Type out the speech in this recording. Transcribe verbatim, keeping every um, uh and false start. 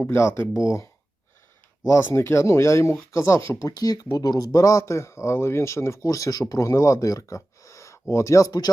Бо власник, я, ну, я йому казав, що потік, буду розбирати, але він ще не в курсі, що прогнила дирка. От, я спочатку.